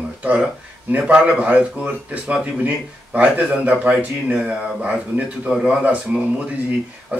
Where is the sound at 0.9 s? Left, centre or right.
Right.